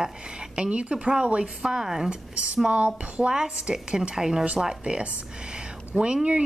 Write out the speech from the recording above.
And you could probably find small plastic containers like this. When you're